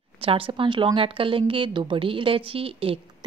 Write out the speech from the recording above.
4 से 5 लौंग ऐड कर लेंगे, 2 बड़ी इलायची, 1।